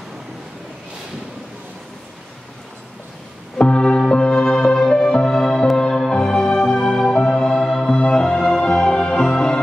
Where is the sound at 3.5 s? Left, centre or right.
Left.